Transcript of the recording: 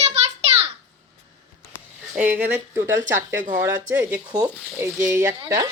এইখানে টোটাল 4টে ঘর আছে। এই যে খোপ, এই যে এই একটা।